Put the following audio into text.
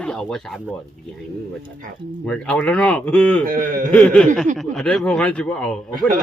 เอาว่า300กูสิให้มึงว่าซั่น ครับ เอาแล้วเนาะเออ อันใดพอให้สิบ่เอาเอาเบิด